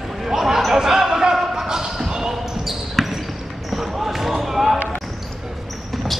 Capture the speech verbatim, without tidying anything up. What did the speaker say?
右手。